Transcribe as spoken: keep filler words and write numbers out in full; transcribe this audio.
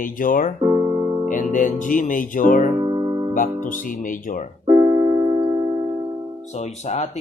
Major, and then G major, back to C major. So sa ating